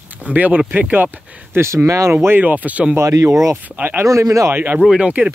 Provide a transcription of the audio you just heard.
Be able to pick up this amount of weight off of somebody or off, I don't even know. I really don't get it.